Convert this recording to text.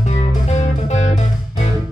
(no speech)